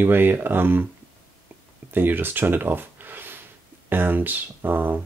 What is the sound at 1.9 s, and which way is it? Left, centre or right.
Speech, right.